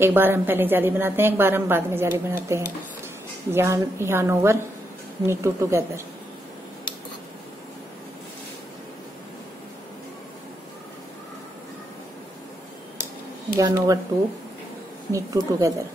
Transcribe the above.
एक बार हम पहले जाली बनाते हैं, एक बार हम बाद में जाली बनाते हैं। Yarn over knit two together, yarn over 2 knit two together.